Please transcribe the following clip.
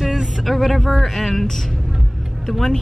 Or whatever, and the one